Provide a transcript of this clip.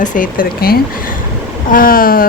சேர்த்துருக்கேன்.